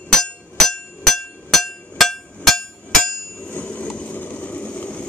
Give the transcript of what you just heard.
(no speech)